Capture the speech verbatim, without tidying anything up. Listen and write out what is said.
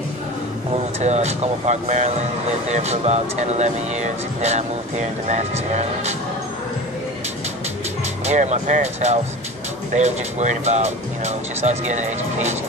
Moved to uh, Takoma Park, Maryland, lived there for about ten, eleven years. Then I moved here in Damascus, Maryland. Here at my parents' house, they were just worried about, you know, just us getting an education.